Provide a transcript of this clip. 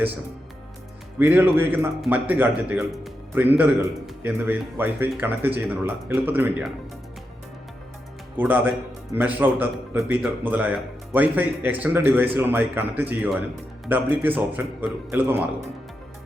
ഉദ്ദേശം വീടുകളിൽ ഉപയോഗിക്കുന്ന മറ്റ് ഗാഡ്ജറ്റുകൾ, പ്രിന്ററുകൾ എന്നിവയിൽ വൈഫൈ കണക്ട് ചെയ്യുന്നതിനുള്ള എളുപ്പത്തിന് വേണ്ടിയാണ്. കൂടാതെ mesh router, repeater മുതലായ വൈഫൈ എക്സ്റ്റൻഡഡ് ഡിവൈസുകളുമായി കണക്ട് ചെയ്യുവാനും WPS option ഒരു എളുപ്പമാർഗമാണ്.